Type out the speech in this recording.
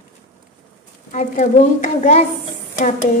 Ata bongkar gas sampe.